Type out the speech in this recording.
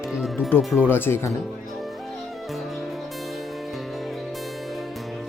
দুটো ফ্লোর আছে এখানে।